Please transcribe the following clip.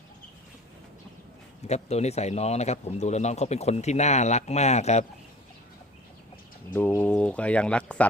ครับตัวนิสัยน้องนะครับ ผมดูแล้วน้องเขาเป็นคนที่น่ารักมากครับ ดูก็ยังรักสัตว์